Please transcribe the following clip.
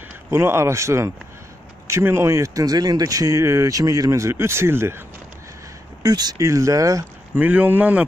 Bunu araşdırın. 2017-ci il, indi 2020-ci il, 3 ildir. 3 ildə milyonlarla.